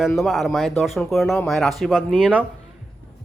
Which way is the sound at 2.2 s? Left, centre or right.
Right.